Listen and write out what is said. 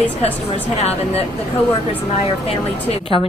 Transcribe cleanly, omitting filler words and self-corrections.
These customers have, and the coworkers and I are family too. Coming.